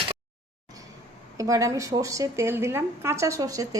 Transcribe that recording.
এবার আমি সর্ষে তেল দিলাম, কাঁচা সর্ষে তেল।